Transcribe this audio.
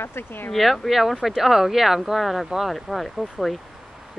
The camera. Yep, yeah, I wonder if I, oh yeah, I'm glad I bought it. Hopefully.